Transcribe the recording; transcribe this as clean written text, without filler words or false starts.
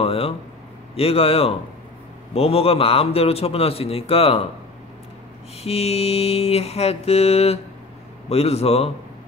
나와요. 얘가요, 뭐뭐가 마음대로 처분할 수 있으니까 he had 뭐 예를 들어서.